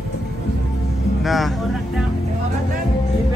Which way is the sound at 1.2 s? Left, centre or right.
Centre.